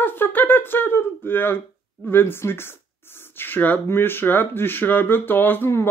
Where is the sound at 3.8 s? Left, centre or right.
Left.